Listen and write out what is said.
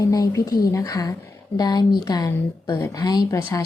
ในพิธีนะคะ ได้มีการเปิดให้ประชา